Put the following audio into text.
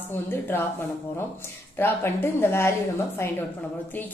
வந்து ட்ரா பண்ண போகிறோம். ட்ரா பண்ணிட்டு இந்த வேல்யூ நம்ம ஃபைண்ட் அவுட் பண்ண போகிறோம். 3.